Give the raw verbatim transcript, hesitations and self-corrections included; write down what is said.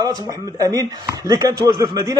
محمد امين اللي كان تواجدوا في مدينة.